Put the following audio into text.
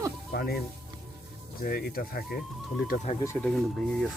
পানির যে এটা থাকে, থলিটা থাকে, সেটা কিন্তু ভেঙে গেছে।